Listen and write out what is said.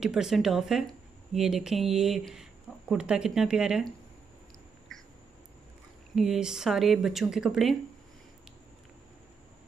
50% of है। ये देखें, ये कुर्ता कितना प्यारा है। ये सारे बच्चों के कपड़े।